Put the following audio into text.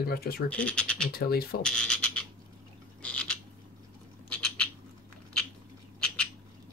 Much just repeat until he's full.